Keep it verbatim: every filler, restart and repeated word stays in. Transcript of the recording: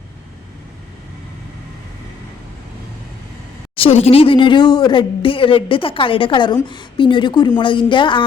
ശരിക്കും ഇതിനൊരു red red തക്കാളിയുടെ കളറും പിന്നെ ഒരു കുരുമുളകിന്റെ.